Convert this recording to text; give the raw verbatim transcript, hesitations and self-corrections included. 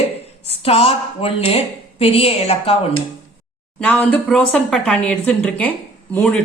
Star ஒன்று, பெரிய ஏலக்காய் ஒன்று. நான் வந்து ப்ரோசன் பட்டாணி எடுத்துட்டு இருக்கேன், மூணு.